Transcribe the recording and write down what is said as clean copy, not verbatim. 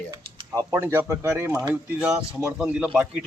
आपण ज्या प्रकारे महायुतीला समर्थन दिलं बाकी.